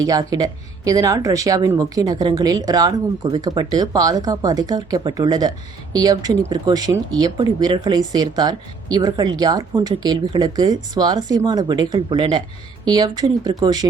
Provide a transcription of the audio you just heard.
வெளியாகின. இதனால் ரஷ்யாவின் முக்கிய நகரங்களில் ராணுவம் குவிக்கப்பட்டு பாதுகாப்பு அதிகரிக்கப்பட்டுள்ளது. யெவ்ஜெனி பிரிகோஷின் எப்படி வீரர்களை சேர்த்தார், இவர்கள் யார் போன்ற கேள்விகளுக்கு சுவாரஸ்யமான விடைகள் உள்ளன. Yevgeny Prigozhin.